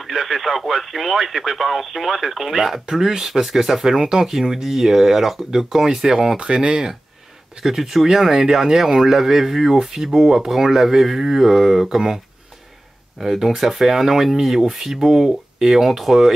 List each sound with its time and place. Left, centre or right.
0.0 s speech: centre
6.3 s speech: right
7.5 s speech: centre
13.2 s speech: centre